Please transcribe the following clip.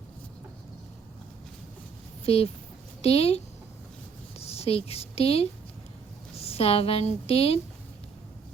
15, 16, 17.